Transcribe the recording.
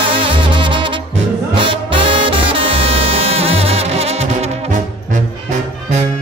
(no speech)